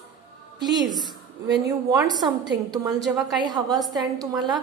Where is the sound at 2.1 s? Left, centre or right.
Centre.